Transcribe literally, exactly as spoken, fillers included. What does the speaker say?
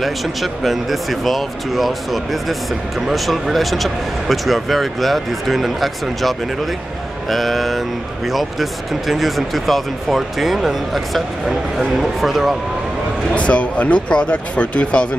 Relationship, and this evolved to also a business and commercial relationship, which we are very glad. He's doing an excellent job in Italy, and we hope this continues in two thousand fourteen and accept and, and further on. So a new product for two thousand.